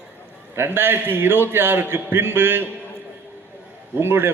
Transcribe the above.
2026க்கு பின்பு உங்களுடைய.